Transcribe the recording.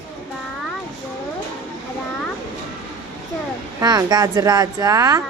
हां, गाजराचा.